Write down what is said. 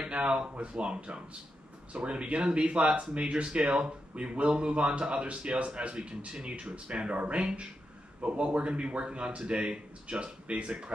Now with long tones. So we're going to begin in the B flat major scale. We will move on to other scales as we continue to expand our range. But what we're going to be working on today is just basic.